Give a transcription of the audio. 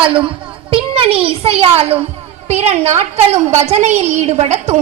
பின்னணி இசையாலும் பிற நாட்களும் பஜனையில் ஈடுபட.